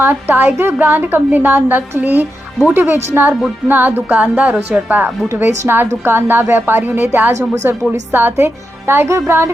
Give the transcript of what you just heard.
Tiger brand કંપનીના નકલી boot વેચનાર બૂટના દુકાનદારો ઝડપાયા. બૂટ વેચનાર દુકાનના વેપારીઓને ત્યાં જંબુસર પોલીસ સાથે ટાઈગર બ્રાન્ડ.